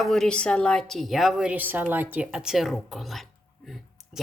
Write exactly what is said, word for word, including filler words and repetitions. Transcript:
Яворі салаті, яворі салаті, а це рукола. М.